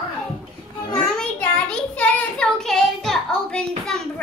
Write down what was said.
Hey, Mommy, Daddy said it's okay to open some.